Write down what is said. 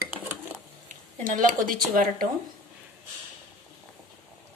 இது நல்லா கொதிச்சு வரட்டும்.